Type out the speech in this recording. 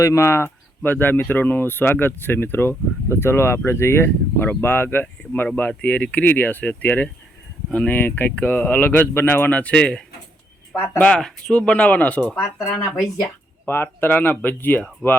રસોઈમાં બધા મિત્રોનું સ્વાગત છે મિત્રો. તો ચલો આપણે જઈએ. મારો બા તૈયારી કરી રહ્યા છે અત્યારે અને કંઈક અલગ જ બનાવવાના છે. બા, શું બનાવવાના છો? પાત્રાના ભજીયા. પાત્રાના ભજીયા, વાહ.